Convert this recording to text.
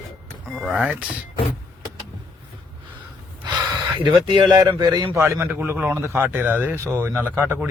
Right. 27,000 பேரையும் பார்லிமெண்ட்டுக்குள்ளுக்குள்ள கொண்டு காட்டிடாது. So என்னால் காட்டக்கூடிய.